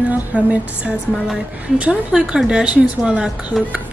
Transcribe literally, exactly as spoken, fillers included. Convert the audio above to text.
You know, romanticize my life. I'm trying to play Kardashians while I cook.